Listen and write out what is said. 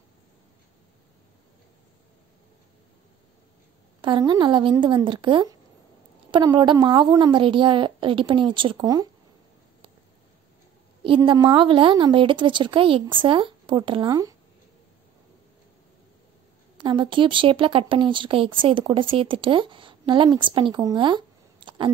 பாருங்கள், நல்லா வெந்து வந்திருக்கு. இப்போ நம்மளோட மாவும் நம்ம ரெடி பண்ணி வச்சுருக்கோம். இந்த மாவில் நம்ம எடுத்து வச்சுருக்க எக்ஸை போட்டுடலாம். நம்ம க்யூப் ஷேப்பில் கட் பண்ணி வச்சுருக்க எக்ஸை இது கூட சேர்த்துட்டு நல்லா மிக்ஸ் பண்ணிக்கோங்க. அந்த